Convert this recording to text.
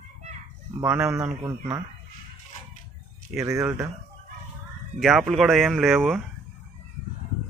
బాగానే ఉందనుకుంటున్నా ఈ రిజల్ట్. గ్యాప్లు కూడా ఏం లేవు.